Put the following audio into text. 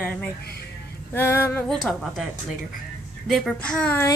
Anime. We'll talk about that later. Dipper Pines.